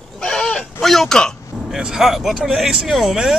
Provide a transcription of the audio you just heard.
Man, where your car? It's hot, but turn the AC on, man.